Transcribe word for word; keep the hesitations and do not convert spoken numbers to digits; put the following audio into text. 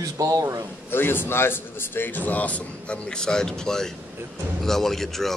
Ballroom. I think it's nice. I think the stage is awesome. I'm excited to play, and I want to get drunk.